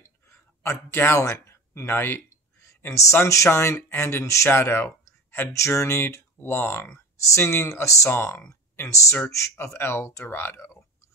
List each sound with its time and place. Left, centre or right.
0.0 s a sound: left
2.9 s speech: left
8.1 s speech: left